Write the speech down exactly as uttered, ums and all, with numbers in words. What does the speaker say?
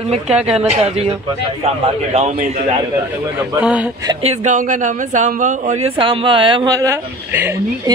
मैं क्या कहना चाह रही हूँ? सांबा के गांव में इंतजार करते हुए गब्बर। हाँ, इस गांव का नाम है सांबा और ये सांबा आया हमारा।